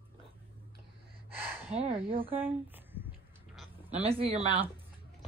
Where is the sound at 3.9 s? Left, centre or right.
Right.